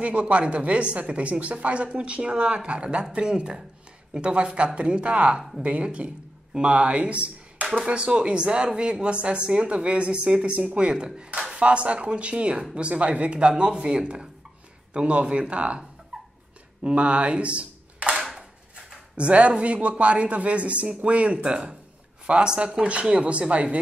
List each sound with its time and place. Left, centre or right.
0.0 s speech: right
16.1 s dog: centre
16.8 s speech: right
18.1 s a sound: centre
19.1 s speech: right